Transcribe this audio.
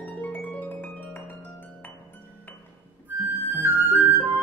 (no speech)